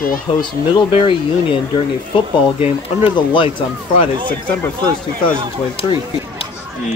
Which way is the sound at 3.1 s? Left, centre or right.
Left.